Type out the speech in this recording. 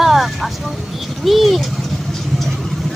Kaso ang init.